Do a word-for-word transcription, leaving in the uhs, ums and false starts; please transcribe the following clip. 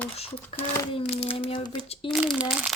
Oszukali mnie, miały być inne.